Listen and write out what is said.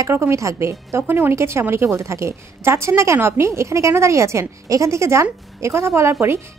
একরকমই থাকবে। তখনই অনিকেত শ্যামলীকে বলতে থাকে, যাচ্ছেন না কেন আপনি? এখানে কেন দাঁড়িয়ে আছেন? এখান থেকে যান। একথা বলার পরই